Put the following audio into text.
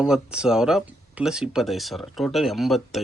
60,000 plus 25,000, total 85.